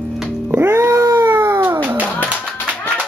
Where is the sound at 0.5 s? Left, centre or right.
Right.